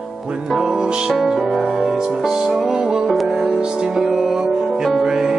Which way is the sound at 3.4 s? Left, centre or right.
Centre.